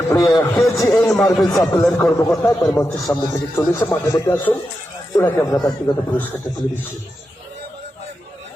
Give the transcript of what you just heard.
KGN marble সাপ্লাইয়ের কর্মকর্তা একবার মঞ্চের সামনে থেকে চলে এসে মাঠের মধ্যে আসুন, ওনাকে আমরা ব্যক্তিগত পুরস্কারটা তুলে দিচ্ছি।